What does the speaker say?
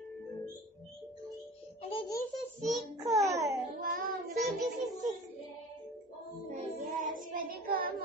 And this is sticker. Wow, See, this is sticker. Yes, pwede ko.